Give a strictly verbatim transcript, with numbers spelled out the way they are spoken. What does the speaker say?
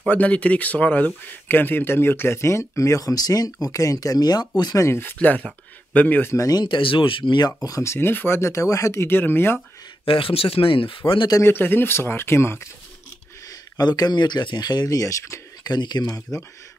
وعندنا les trucs الصغار هذو كان فيهم تاع مية وثلاثين، مية وخمسين، وكاين تاع مية وثمانين في ثلاثة ب مية وثمانين، تاع زوج مية وخمسين الف، وعندنا تاع واحد يدير مية وخمسة وثمانين الف، وعندنا تاع مية وثلاثين الف صغار كيما هكذا. هذو كان مية وثلاثين، خير اللي يعجبك كان كيما هكذا.